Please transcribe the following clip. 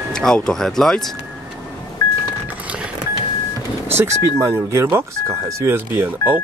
Auto headlights. 6-speed manual gearbox. Car has USB and